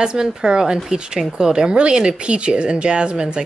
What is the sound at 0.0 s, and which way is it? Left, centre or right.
Speech, centre.